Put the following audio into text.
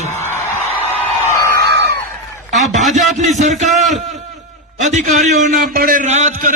આ ભાજપની સરકાર અધિકારીઓના બળે રાજ કરે.